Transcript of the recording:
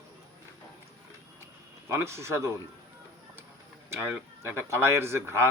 অনেক সুস্বাদু বন্ধু। আর একটা কালাইয়ের যে ঘ্রাণ।